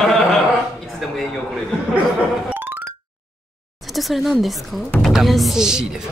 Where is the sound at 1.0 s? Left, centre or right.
Centre.